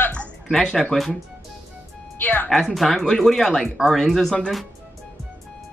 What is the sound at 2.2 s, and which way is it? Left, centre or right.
Speech, left.